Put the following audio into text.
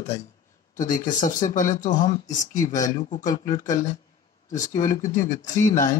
बताइए। तो देखिए सबसे पहले तो हम इसकी वैल्यू को कैलकुलेट कर लें, तो इसकी वैल्यू कितनी होगी? 39।